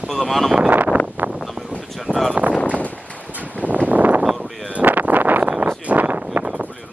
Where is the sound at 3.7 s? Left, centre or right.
Right.